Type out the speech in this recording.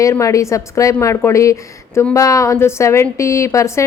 ಮಾಡಿ, ಸಬ್ಸ್ಕ್ರೈಬ್ ಮಾಡ್ಕೊಳ್ಳಿ. ತುಂಬ ಒಂದು 70%